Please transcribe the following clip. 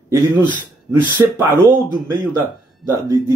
Ele nos separou do meio de